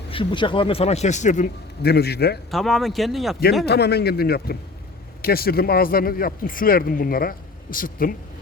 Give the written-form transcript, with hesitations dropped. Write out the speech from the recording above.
Şu bıçaklarını falan kestirdim demircide. Tamamen kendin yaptın değil mi? Tamamen kendim yaptım. Kestirdim, ağızlarını yaptım, su verdim bunlara. Isıttım.